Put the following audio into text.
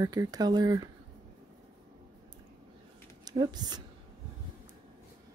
Darker color. Oops.